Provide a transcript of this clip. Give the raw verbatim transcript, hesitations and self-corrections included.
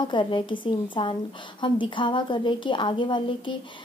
कर रहे हैं किसी इंसान, हम दिखावा कर रहे हैं कि आगे वाले की।